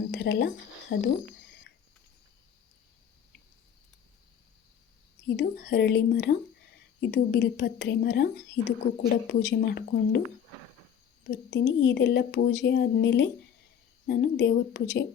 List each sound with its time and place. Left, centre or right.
0.1 s a sound: left
5.4 s speech: left
11.2 s speech: left